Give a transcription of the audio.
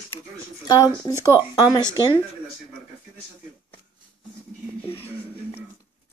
It's got all my skins.